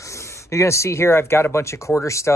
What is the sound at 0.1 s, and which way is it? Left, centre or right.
Speech, left.